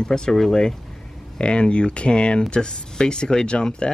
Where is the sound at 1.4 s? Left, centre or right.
Left.